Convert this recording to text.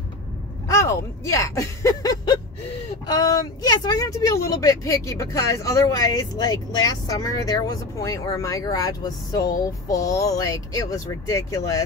Oh, yeah. Yeah, so I have to be a little bit picky because otherwise, like last summer, there was a point where my garage was so full, like it was ridiculous.